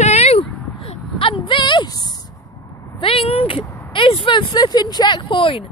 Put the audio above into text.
And this thing is the flipping checkpoint.